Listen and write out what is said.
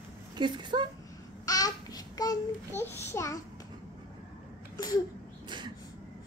किसके साथ? एक्शन के साथ।